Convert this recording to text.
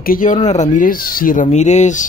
¿Qué llevaron a Ramírez si Ramírez